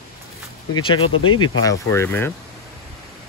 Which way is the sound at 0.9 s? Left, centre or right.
Left.